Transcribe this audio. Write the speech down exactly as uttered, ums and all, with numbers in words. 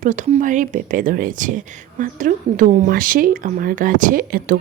প্রথমবারই পেঁপে ধরেছে, মাত্র দু মাসেই আমার গাছে এত।